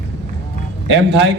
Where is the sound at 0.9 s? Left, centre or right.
Right.